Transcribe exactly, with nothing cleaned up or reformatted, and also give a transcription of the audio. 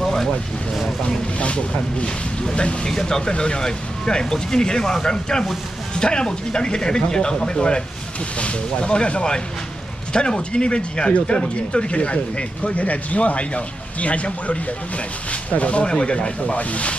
外籍的来当当做看护。等停下走，更走上来，这无一斤你起来我讲，这无一太若无一斤，你起来免钱啊，后面过来。不同的外籍。三包啥三包来？一太若无一斤你免钱啊，这无一斤做你起来，嘿，可以起来钱我还有，钱还想不要你来，来。代表这是一个老社区。